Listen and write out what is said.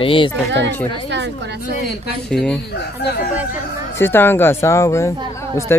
Ahí está el canchito. Sí. Sí estaba engasado, ve. Usted.